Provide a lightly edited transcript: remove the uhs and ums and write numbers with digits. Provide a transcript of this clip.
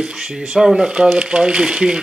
Yksi saunakalpa, Viking.